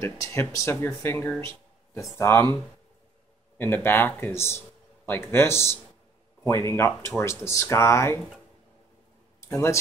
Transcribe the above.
The tips of your fingers, the thumb in the back is like this, pointing up towards the sky. And let's